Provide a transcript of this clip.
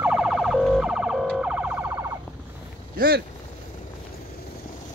Gel.